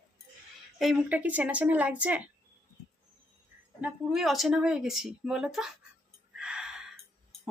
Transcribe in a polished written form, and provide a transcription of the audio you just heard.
এই মুখটা কি চেনা চেনা লাগছে, না পুরোই অচেনা হয়ে গেছি বলো তো?